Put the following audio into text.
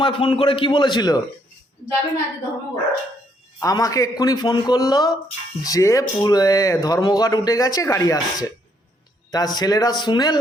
Phone করে কি বলেছিল? যাবে না আজ ধর্মঘট। আমাকে এক্ষুনি ফোন করলো যে ধর্মঘট উঠে গেছে, গাড়ি আসছে। তার ছেলেরা শুনে।